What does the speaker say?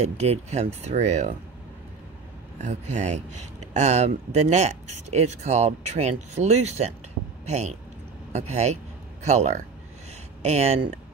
It did come through. Okay. The next is called translucent paint. Okay. Color. And